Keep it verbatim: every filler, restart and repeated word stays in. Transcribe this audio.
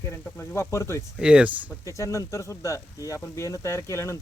Keran technology वापरतोयच. Yes. पण त्याच्यानंतर सुद्धा की आपण बियाणं तयार केल्यानंतर.